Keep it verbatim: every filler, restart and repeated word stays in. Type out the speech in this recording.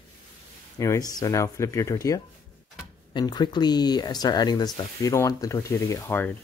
Anyways, so now flip your tortilla and quickly start adding this stuff. You don't want the tortilla to get hard.